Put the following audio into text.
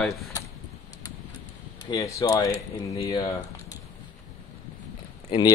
PSI in the